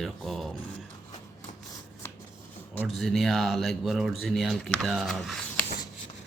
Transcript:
এরকম অরিজিনাল, একবার অরিজিনাল কিতাব।